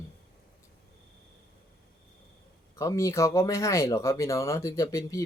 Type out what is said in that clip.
เขามีเขาก็ไม่ให้หรอกครับพี่น้องเนาะถึงจะเป็นพี่